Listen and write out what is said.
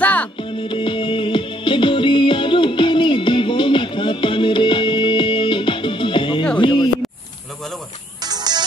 Okay, হৈ যাব।